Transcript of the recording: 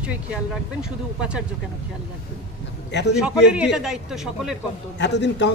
নিশ্চয়ই খেয়াল রাখবেন, শুধু উপাচার্য কেন খেয়াল রাখবেন, সকলেরই এটা দায়িত্ব, সকলের কর্তব্য। এতদিন।